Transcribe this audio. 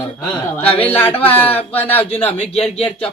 હા. તમે લાડવા બનાવજો ને અમે ઘેર ઘેર.